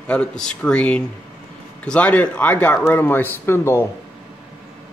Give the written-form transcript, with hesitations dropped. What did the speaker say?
Edit the screen, because I got rid of my spindle.